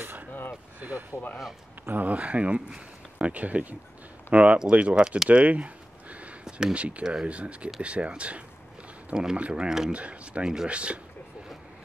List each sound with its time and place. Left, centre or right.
0.0 s a sound: right
0.7 s speech: right
5.3 s a sound: right
6.7 s speech: right
9.1 s speech: centre
9.9 s speech: right